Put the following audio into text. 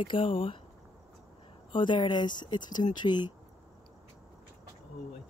Go. Oh, there it is. It's between the tree. Oh, I